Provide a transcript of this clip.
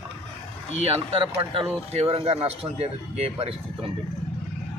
ఈ అంతర పంటలు తీవ్రంగా నష్టం జరిగే పరిస్థితి ఉంది.